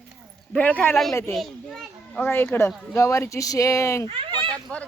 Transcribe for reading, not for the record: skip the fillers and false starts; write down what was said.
भेळ खायला लागले ते. बघा इकडं गवारीची शेंग.